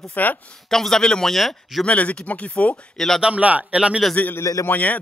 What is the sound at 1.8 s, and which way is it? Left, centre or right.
Speech, left.